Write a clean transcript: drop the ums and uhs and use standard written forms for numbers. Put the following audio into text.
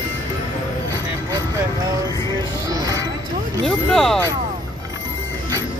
And what the hell is this shit? I told you. Snoop Dogg.